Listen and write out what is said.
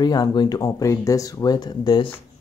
I'm going to operate this with this.